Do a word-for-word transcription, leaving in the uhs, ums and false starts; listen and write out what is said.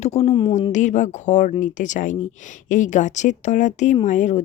কোনো মন্দির বা ঘর নিতে চায়নি, এই গাছের তলাতেই মায়ের।